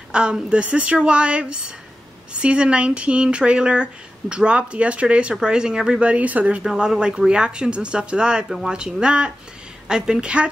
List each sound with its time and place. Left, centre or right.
0.1 s speech: centre
6.6 s speech: centre
8.5 s speech: centre
8.7 s speech: centre